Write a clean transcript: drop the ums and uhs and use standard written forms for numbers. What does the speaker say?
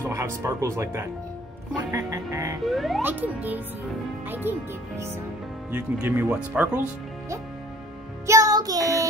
Don't have sparkles like that. I can give you some. You can give me what, sparkles? Yeah. Joking.